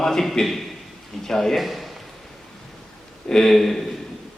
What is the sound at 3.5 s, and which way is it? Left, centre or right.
Speech, centre.